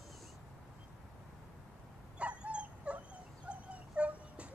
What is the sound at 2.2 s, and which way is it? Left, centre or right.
Dog, centre.